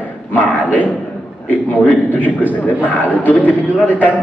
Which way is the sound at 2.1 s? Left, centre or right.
Left.